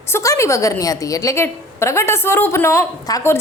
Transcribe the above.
સુકાની વગરની હતી. એટલે કે પ્રગટ સ્વરૂપનો ઠાકોર.